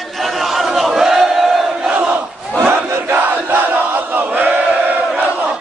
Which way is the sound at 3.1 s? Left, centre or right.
Right.